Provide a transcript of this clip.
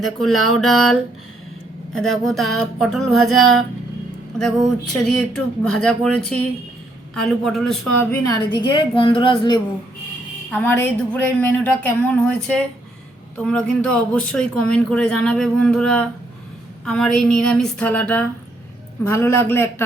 দেখো লাউ ডাল, দেখো তা পটল ভাজা, দেখো উচ্ছে দিয়ে একটু ভাজা করেছি, আলু পটলের সয়াবিন, আর এদিকে গন্ধরাজ লেবু। আমার এই দুপুরের মেনুটা কেমন হয়েছে তোমরা কিন্তু অবশ্যই কমেন্ট করে জানাবে বন্ধুরা। আমার এই নিরামিষ থালাটা ভালো লাগলে একটা।